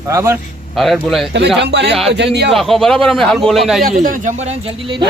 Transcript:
બરાબર. અરે બોલાય. તમે જમ બનાવી જલ્દી આવો. રાખો, બરાબર, અમે હાલ બોલાઈને આવીએ. તમે જમ બનાવીને જલ્દી લઈને.